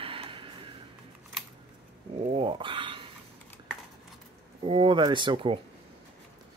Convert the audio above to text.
Whoa. Oh, that is so cool.